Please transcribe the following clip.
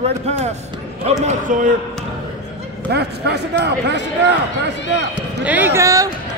Ready to pass. Help him out, Sawyer. Pass it down, pass it down, pass it down. Good There you go.